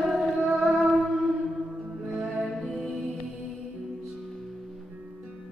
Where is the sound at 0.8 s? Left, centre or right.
Centre.